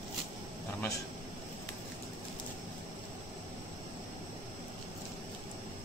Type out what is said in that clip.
قرمشة.